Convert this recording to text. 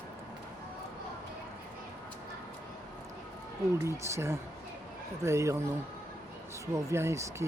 Ulice rejonu słowiańskiej.